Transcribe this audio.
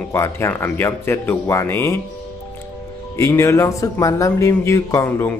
ၵႂႃႇထႅင်ႈ ဢမ်ႇယွမ်းၸဵတ်းလုၵ်ႈ ဝႃႈၼႆ။ ဢိင်ၼိူဝ်လွင်ႈသိုၵ်းမၢၼ်ႈ လမ်းလိမ်းယိုဝ်းၵွင်ႈလူင်